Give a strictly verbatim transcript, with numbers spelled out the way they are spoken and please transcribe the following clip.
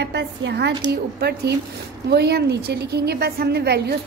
पास यहाँ थी, ऊपर थी, वही हम नीचे लिखेंगे। बस हमने वैल्यूज।